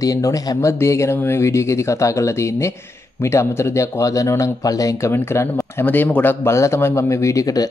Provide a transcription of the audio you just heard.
තියෙන්න ඕනේ හැම දේ ගැනම මේ වීඩියෝ එකේදී කතා කරලා තියෙන්නේ. මීට අමතර දෙයක් ඔයා දන්නවා නම් පල්ලෙහෙන් කමෙන්ට් කරන්න. හැමදේම ගොඩක් බලලා තමයි මම මේ වීඩියෝ එකට.